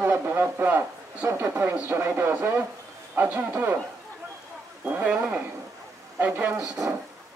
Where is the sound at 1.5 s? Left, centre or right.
Right.